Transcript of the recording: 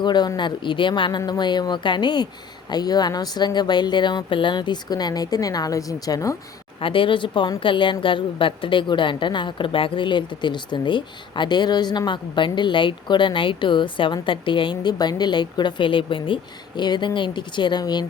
కూడా ఉన్నారు. ఇదేం ఆనందమో ఏమో కానీ అయ్యో అనవసరంగా బయలుదేరాము పిల్లల్ని తీసుకుని అని అయితే నేను ఆలోచించాను. అదే రోజు పవన్ కళ్యాణ్ గారు బర్త్డే కూడా అంట. నాకు అక్కడ బేకరీలో వెళ్తే తెలుస్తుంది. అదే రోజున మాకు బండి లైట్ కూడా నైట్ 7:30 అయింది. బండి లైట్ కూడా ఫెయిల్ అయిపోయింది. ఏ విధంగా ఇంటికి చేరాం ఏంటి.